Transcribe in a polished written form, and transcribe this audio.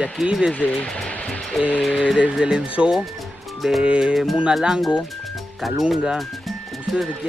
Aquí desde el Enzó de Munalango, Calunga, como ustedes le quieran.